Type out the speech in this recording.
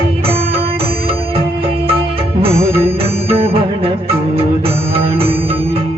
ஒரு நந்தவன பூதானே.